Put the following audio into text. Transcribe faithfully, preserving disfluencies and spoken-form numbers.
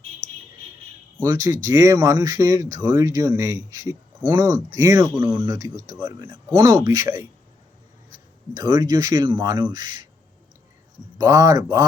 বলছে যে মানুষের ধৈর্য নেই সে কোনো দিনও কোনো উন্নতি করতে পারবে না কোনো বিষয়ে। ধৈর্যশীল মানুষ বারবার।